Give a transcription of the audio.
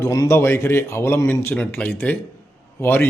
ద్వంద్వ వైఖరి అవలంబించినట్లయితే వారు.